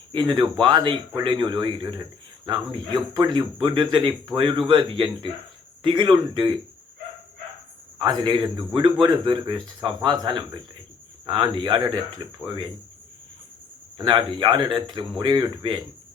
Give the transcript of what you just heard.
என்னுடைய வாதை கொள்ளை நோயிலிருந்து நாம் எப்படி விடுதலை பெறுவது என்று திகிலுண்டு அதிலிருந்து விடுபடுவதற்கு சமாதானம் இல்லை. நான் யாரிடத்தில் போவேன்? நான் யாரிடத்தில் முறையிடுவேன்?